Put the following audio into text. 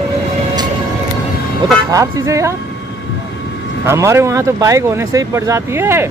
वो तो खराब चीज़ है यार। हमारे वहाँ तो बाइक होने से ही पड़ जाती है।